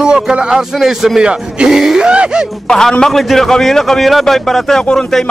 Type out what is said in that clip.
Anigoo kale aarsanaysa miya? Waxaan maqli jiray qabiilo qabiilo bay baratay quruntay.